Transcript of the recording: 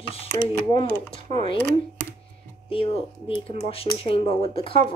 Just show you one more time the combustion chamber with the cover.